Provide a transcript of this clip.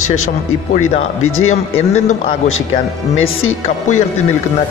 ശേഷം ഇപ്പോഴിതാ വിജയം എന്നെന്നും ആഘോഷിക്കാൻ മെസ്സി കപ്പുയർത്തി നിൽക്കുന്ന.